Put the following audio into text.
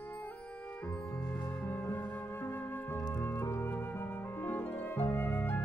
(no speech)